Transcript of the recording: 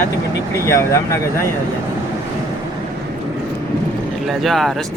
ત્યાંથી નીકળી ગયા, જામનગર જઈએ અહીંયાથી. એટલે જો આ રસ્તો.